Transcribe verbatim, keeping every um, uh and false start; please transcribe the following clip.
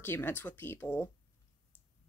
Arguments with people.